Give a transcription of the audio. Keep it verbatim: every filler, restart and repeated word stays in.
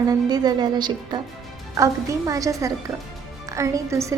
आनंदी जगायला शिकता, अगदी माझ्यासारखं. आणि दुसरी.